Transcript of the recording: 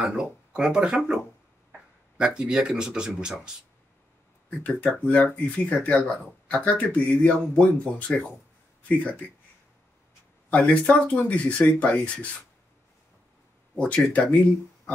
¿No? Como por ejemplo, la actividad que nosotros impulsamos. Espectacular. Y fíjate, Álvaro, acá te pediría un buen consejo. Fíjate, al estar tú en 16 países, 80.000